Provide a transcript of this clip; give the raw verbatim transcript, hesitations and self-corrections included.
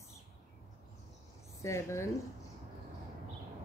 Seven.